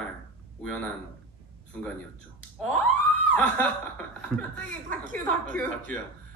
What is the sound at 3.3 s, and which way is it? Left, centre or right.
Speech, centre.